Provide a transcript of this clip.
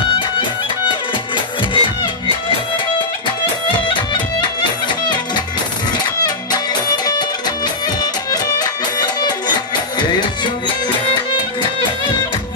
(no speech)